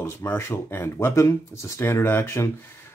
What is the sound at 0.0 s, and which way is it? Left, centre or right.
Speech, left.